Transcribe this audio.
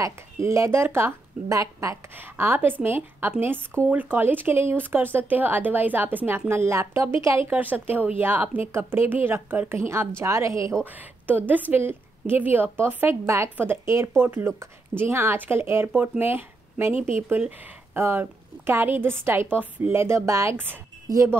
Leather का backpack. आप इसमें अपने स्कूल कॉलेज के लिए यूज़ कर सकते हो, अदरवाइज़ आप इसमें अपना लैपटॉप भी कैरी कर सकते हो या अपने कपड़े भी रख कर कहीं आप जा रहे हो तो this will give you a perfect bag for the airport look. जी हाँ, आजकल एयरपोर्ट में many people carry this type of leather bags. ये।